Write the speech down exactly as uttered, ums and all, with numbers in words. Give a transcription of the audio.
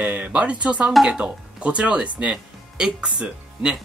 えー、倍率調査アンケート、こちらをですね、X、ね、